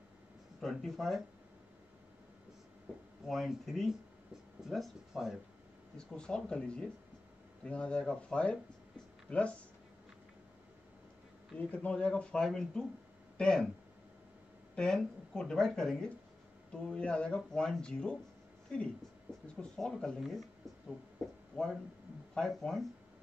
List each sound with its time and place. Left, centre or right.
0.6 s speech: centre
3.3 s speech: centre
6.1 s speech: centre
11.5 s speech: left
14.8 s speech: centre
19.4 s speech: centre